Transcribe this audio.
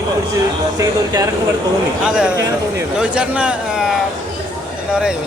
പിടിച്ച് ചെയ്ത ഒരു ക്യാരക്ടർ പോലെ തോന്നി. അതെ. എനിക്കങ്ങനെ തോന്നിയത്. ജോയി ചേട്ടന് എന്താ പറയുക.